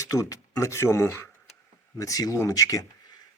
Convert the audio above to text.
Тут на цій луночці.